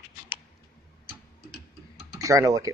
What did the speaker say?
I'm trying to look at